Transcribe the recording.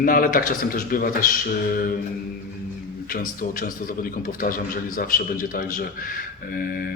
No ale tak czasem też bywa, też często zawodnikom powtarzam, że nie zawsze będzie tak, że